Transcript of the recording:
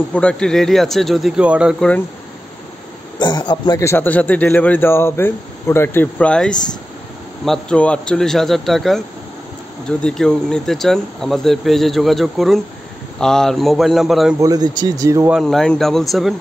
প্রোডাক্টটি রেডি আছে, যদি কেউ অর্ডার করেন আপনাকে সাথে সাথে ডেলিভারি দেওয়া হবে। প্রোডাক্টটির প্রাইস মাত্র 48,000 টাকা। যদি কেউ নিতে চান আমাদের পেজে যোগাযোগ করুন। আর মোবাইল নাম্বার আমি বলে দিচ্ছি 01977।